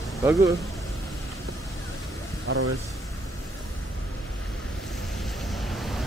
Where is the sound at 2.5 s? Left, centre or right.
Right.